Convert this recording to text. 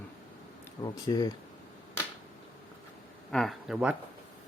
โอเค อ่ะ เดี๋ยววัด